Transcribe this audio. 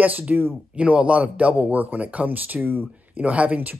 He has to do, a lot of double work when it comes to, having to